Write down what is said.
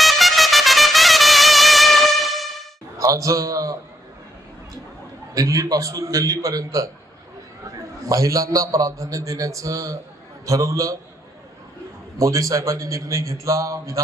आज दिल्लीपासून गल्लीपर्यंत महिलांना प्राधान्य देण्याचं ठरवलं. मोदी साहेबांनी निर्णय घेतला.